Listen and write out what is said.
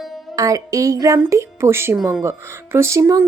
আর এই গ্রামটি পশ্চিমবঙ্গ।